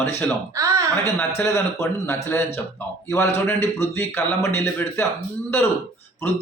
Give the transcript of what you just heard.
మనుషులం. మనకి నచ్చలేదు అనుకోండి, నచ్చలేదని చెప్తాం. ఇవాళ చూడండి, పృథ్వీ కళ్ళమ్మ నీళ్ళు పెడితే అందరూ.